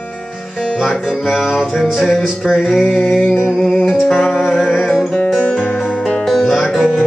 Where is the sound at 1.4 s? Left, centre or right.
Centre.